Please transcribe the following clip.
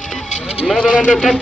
Moto number.